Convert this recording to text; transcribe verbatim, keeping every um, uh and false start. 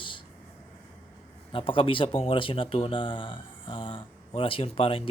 Napakabisa pong orasyon na to na uh, orasyon para hindi